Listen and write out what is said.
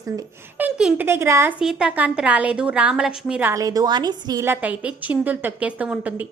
ఇంక ఇంటి దగ్గర సీతాకాంత్ రాలేదు, రామలక్ష్మి రాలేదు అని శ్రీలత అయితే చిందులు తొక్కేస్తూ ఉంటుంది.